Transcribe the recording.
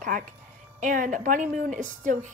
Pack, and Bunny Moon is still